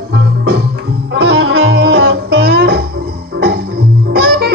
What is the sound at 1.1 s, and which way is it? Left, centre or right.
Music, right.